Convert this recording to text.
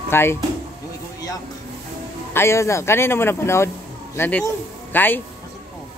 Kay? Yung ikaw iyak. Ayos na. Kanino mo napanood? Nandito. Kay?